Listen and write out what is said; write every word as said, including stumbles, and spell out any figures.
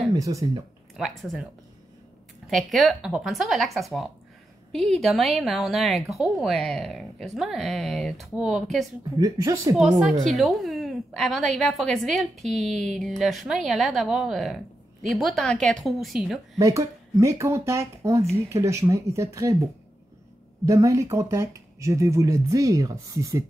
Mais ça, c'est le nôtre. Ouais, ça, c'est le nôtre. Fait que, on va prendre ça relax ce soir. Puis demain, ben, on a un gros, euh, quasiment euh, trois, Je, je sais pas. trois cents euh, kilos mm, avant d'arriver à Forestville. Puis le chemin, il a l'air d'avoir euh, des bouts en quatre roues aussi, là. Ben écoute, mes contacts ont dit que le chemin était très beau. Demain, les contacts, je vais vous le dire si c'est